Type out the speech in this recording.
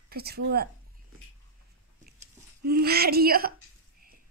Petruła. Mario.